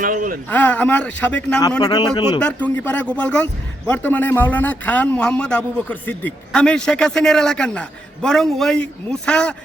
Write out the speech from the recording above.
হ্যাঁ, আমার সাবেক নাম ননীগোপাল পোদ্দার, টুঙ্গিপাড়া, গোপালগঞ্জ। বর্তমানে মাওলানা খান মোহাম্মদ আবু বকর সিদ্দিক। আমি শেখ হাসিনার এলাকার না, বরং ওই মুসা